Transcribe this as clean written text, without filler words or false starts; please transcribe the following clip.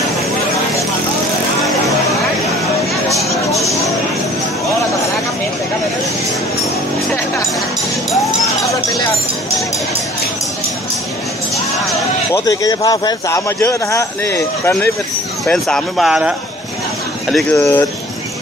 ปกติแกจะพาแฟนสาวมาเยอะนะฮะนี่แฟนนี้เป็นแฟนสาวไม่มานะฮะ อันนี้คือ